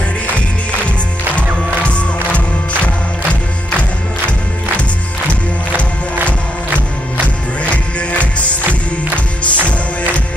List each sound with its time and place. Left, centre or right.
1.3 s music: left
8.2 s music: right